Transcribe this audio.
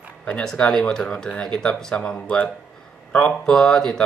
Banyak sekali model-modelnya. Kita bisa membuat robot, kita